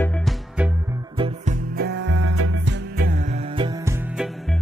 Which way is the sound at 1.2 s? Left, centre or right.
Right.